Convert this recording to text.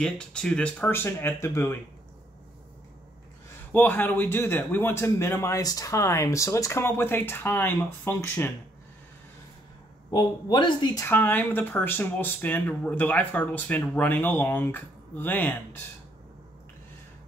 Get to this person at the buoy. Well, how do we do that? We want to minimize time, so let's come up with a time function. Well, what is the time the person will spend, the lifeguard will spend running along land?